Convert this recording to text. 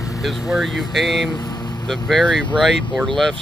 Is where you aim the very right or left